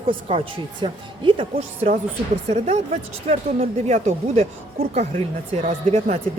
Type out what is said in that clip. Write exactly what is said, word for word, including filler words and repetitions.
Скачується. І також зразу суперсереда двадцять четвертого нуль дев'ятого буде курка гриль на цей раз дев'ятнадцять.